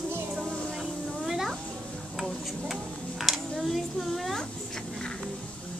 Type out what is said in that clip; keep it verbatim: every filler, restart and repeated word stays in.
¿Son mis números? Ocho. ¿Son mis números?